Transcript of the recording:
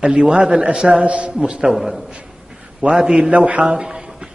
قال لي وهذا الأساس مستورد، وهذه اللوحة.